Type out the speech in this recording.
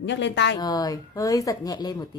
Nhấc lên tay. Rồi, hơi giật nhẹ lên một tí.